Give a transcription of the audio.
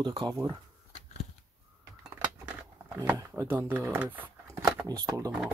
The cover. Yeah, I've installed the muff.